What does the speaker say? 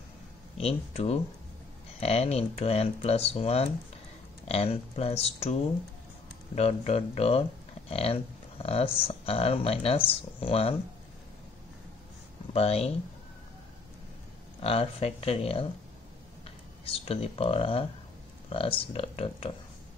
Into n into n plus 1, n plus 2 dot dot dot n plus r minus 1 by r factorial is to the power r plus dot dot dot.